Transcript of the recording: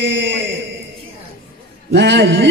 Na.